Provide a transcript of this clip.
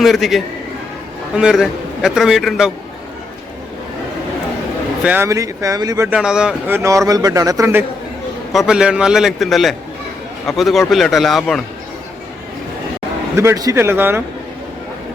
നിർത്തിക്കേ, ഒന്ന് നിർത്തേ. എത്ര മീറ്റർ ഉണ്ടാവും? ഫാമിലി ബെഡാണ് അതോ നോർമൽ ബെഡാണ്? എത്ര ഉണ്ട്? കുഴപ്പമില്ല, നല്ല ലെങ്ത് ഉണ്ടല്ലേ? അപ്പോൾ ഇത് കുഴപ്പമില്ല കേട്ടോ, ലാഭമാണ്. ഇത് ബെഡ്ഷീറ്റ് അല്ലേ സാധനം?